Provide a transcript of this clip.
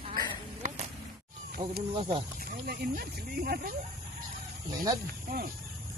Oh, kadun masa. Ay, inad, inad. Inad?